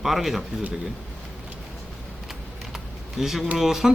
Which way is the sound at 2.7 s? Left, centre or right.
Centre.